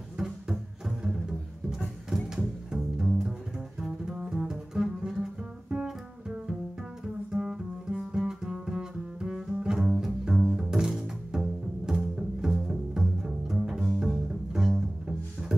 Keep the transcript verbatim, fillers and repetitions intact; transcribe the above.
(no speech)